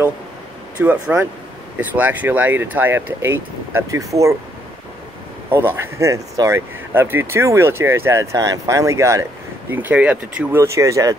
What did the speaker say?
Two up front. This will actually allow you to tie up to eight, up to four, hold on, sorry, up to two wheelchairs at a time. Finally got it. You can carry up to two wheelchairs at a